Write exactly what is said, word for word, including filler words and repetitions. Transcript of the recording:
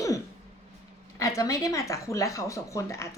อาจจะไม่ได้มาจากคุณและเขาสองคนแต่อาจจะ